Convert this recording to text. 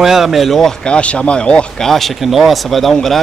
É a melhor caixa, a maior caixa, que nossa, vai dar um grave.